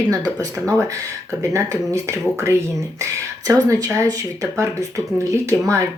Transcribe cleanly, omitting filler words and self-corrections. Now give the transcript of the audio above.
До постанови Кабінету міністрів України. Це означає, що відтепер доступні ліки мають